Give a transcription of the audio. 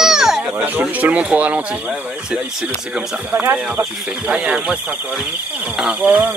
Ouais, je te le montre au ralenti. C'est comme ça. Tu fais. Ah, il y a un mois, c'était encore les moussons. 1.